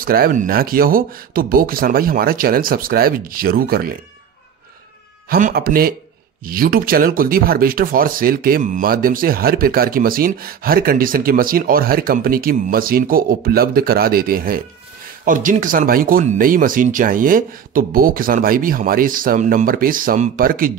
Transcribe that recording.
Subscribe ना किया हो तो वो किसान भाई हमारा चैनल सब्सक्राइब जरूर कर लें। हम अपने YouTube channel Kuldeep harvester for sale के माध्यम से हर प्रकार की मशीन, हर कंडीशन की मशीन और हर कंपनी की मशीन को उपलब्ध करा देते हैं। और जिन किसान भाई को नई मशीन चाहिए तो वो किसान भाई भी हमारे नंबर पे संपर्क।